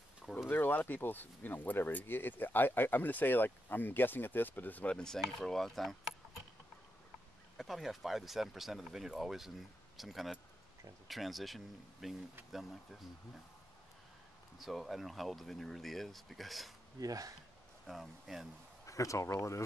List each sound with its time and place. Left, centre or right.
0.5 s speech: left
4.9 s speech: centre
7.5 s speech: centre
14.6 s speech: centre
17.0 s speech: right
17.8 s speech: centre
18.9 s speech: left